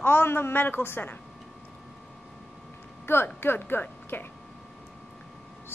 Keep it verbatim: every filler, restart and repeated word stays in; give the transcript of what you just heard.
All in the medical center. Good, good, good. Okay.